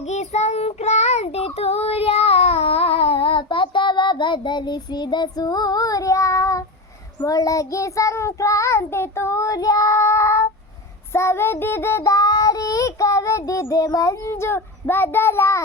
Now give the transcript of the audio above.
ಸಂಕ್ರಾಂತಿ ತೂರ್ಯ, ಪಥವ ಬದಲಿಸಿದ ಸೂರ್ಯ, ಮೊಳಗಿ ಸಂಕ್ರಾಂತಿ ತೂರ್ಯ, ಸವೆದಿದೆ ದಾರಿ ಕವೆದಿದೆ ಮಂಜು ಬದಲ.